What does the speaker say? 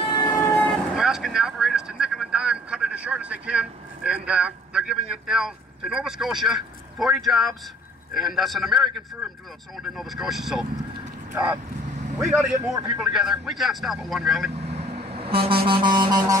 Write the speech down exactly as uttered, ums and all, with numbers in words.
They're asking the operators to nickel and dime, cut it as short as they can, and uh, they're giving it now to Nova Scotia, forty jobs, and that's an American firm too that's owned in Nova Scotia. So uh, we got to get more people together. We can't stop at one rally.